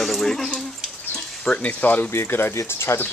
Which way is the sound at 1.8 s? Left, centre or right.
Left.